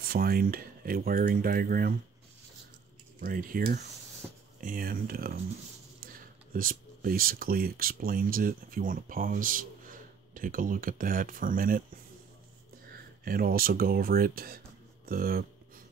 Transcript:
Find a wiring diagram right here, and this basically explains it. If you want to pause, take a look at that for a minute, and also go over it. The